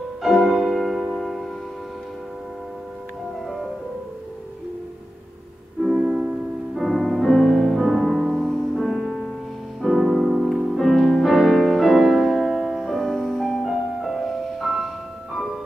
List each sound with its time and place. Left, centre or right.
0.2 s music: centre
5.9 s music: right
6.7 s music: centre